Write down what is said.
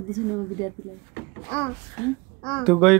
छैन विद्यार्थीलाई। त्यो गइ।